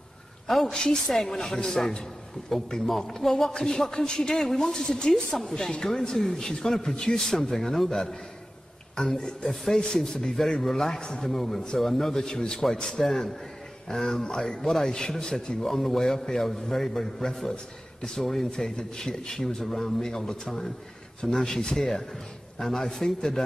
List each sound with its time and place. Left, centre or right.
0.5 s a man's voice: centre
1.1 s speech: centre
2.8 s a man's voice: centre; by 7.4 s left
7.4 s a man's voice: centre
9.4 s a man's voice: centre
11.0 s speech: left
11.2 s a man's voice: centre
12.4 s a man's voice: left; by 14.9 s centre
14.9 s speech: left
15.6 s a man's voice: centre
18.8 s a man's voice: left
21.7 s a man's voice: centre